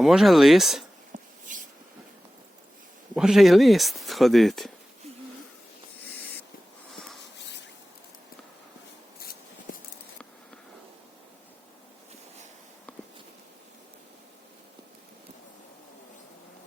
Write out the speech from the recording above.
Може, лис? Може, і лис тут ходити.